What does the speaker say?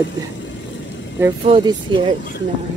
Their food is here. It's nice.